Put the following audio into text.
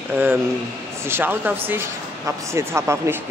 Sie schaut auf sich, hab auch nicht.